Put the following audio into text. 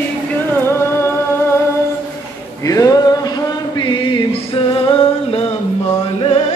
Ya Habib salam.